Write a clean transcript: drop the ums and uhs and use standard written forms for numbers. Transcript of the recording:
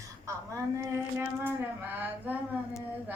Amanır, aman, aman, zamanı.